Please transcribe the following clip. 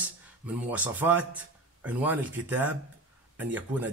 من مواصفات عنوان الكتاب أن يكون.